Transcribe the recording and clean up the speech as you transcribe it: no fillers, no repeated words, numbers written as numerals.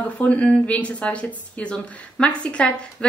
Gefunden. Wenigstens habe ich jetzt hier so ein Maxi-Kleid.